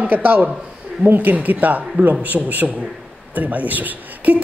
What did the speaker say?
ke tahun, mungkin kita belum sungguh-sungguh terima Yesus. Kita